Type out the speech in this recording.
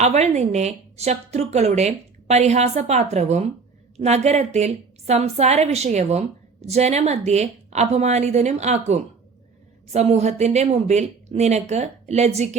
അവൾ നിന്നെ ശത്രുക്കളുടെ പരിഹാസപാത്രവും നഗരത്തിൽ സംസാരവിഷയവും ജനമധ്യേ അപമാനിതനും ആക്കും. സമൂഹത്തിന്റെ മുമ്പിൽ നിനക്ക് ലജ്ജിക്കേണ്ടി.